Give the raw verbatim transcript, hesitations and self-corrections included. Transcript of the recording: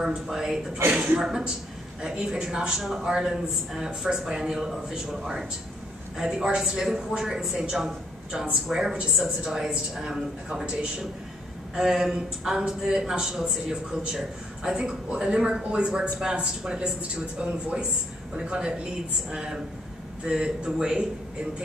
By the Planning Department, uh, Eve International, Ireland's uh, first biennial of visual art, uh, the Artist Living Quarter in Saint John, John Square, which is subsidised um, accommodation, um, and the National City of Culture. I think Limerick always works best when it listens to its own voice, when it kind of leads um, the, the way in